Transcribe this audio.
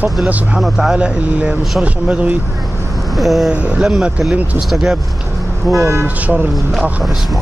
بفضل الله سبحانه وتعالى المستشار هشام بدوي لما كلمته استجاب، هو المستشار الآخر اسمه.